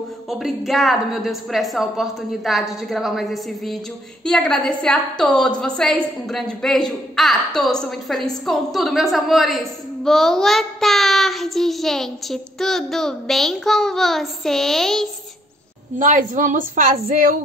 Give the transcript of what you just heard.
Obrigado, meu Deus, por essa oportunidade de gravar mais esse vídeo e agradecer a todos vocês. Um grande beijo a todos, sou muito feliz com tudo, meus amores. Boa tarde, gente. Tudo bem com vocês? Nós vamos fazer o